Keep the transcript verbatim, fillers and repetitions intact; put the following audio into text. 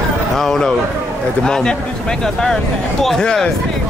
I don't know at the moment. I definitely do Jamaica a third time. Four, Yeah. six.